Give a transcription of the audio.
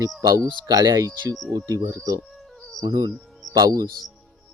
पाऊस काळ्या आईची ओटी भरतो. म्हणून पाऊस.